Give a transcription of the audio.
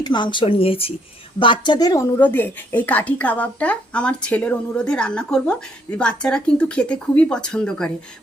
মাংস নিয়েছি। বাচ্চাদের অনুরোধে এই কাঠি কাবাবটা আমার ছেলের অনুরোধে রান্না করব। বাচ্চারা কিন্তু খেতে খুবই পছন্দ করে।